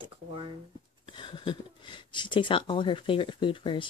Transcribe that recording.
The corn. She takes out all her favorite food first.